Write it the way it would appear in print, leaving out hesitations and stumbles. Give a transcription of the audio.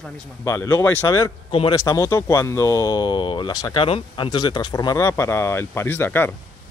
La misma. Vale, luego vais a ver cómo era esta moto cuando la sacaron antes de transformarla para el París-Dakar.